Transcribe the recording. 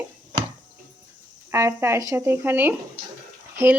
আর তার সাথে এখানে।